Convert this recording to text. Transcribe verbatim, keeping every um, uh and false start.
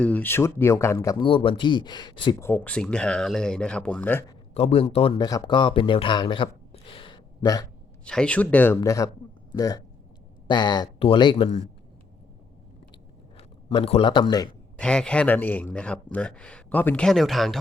คือชุดเดียวกันกับงวดวันที่ สิบหก สิงหาเลยนะครับผมนะก็เบื้องต้นนะครับก็เป็นแนวทางนะครับ นะใช้ชุดเดิมนะครับนะ แต่ตัวเลขมัน มันคนละตำแหน่งแค่แค่นั้นเองนะครับนะก็เป็นแค่แนวทางเท่า